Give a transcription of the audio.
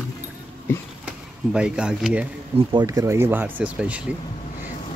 Bike आ गई है, import करवाई है बाहर से स्पेशली।